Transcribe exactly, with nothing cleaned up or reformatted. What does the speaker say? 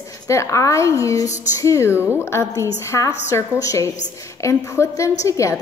That I used two of these half circle shapes and put them together.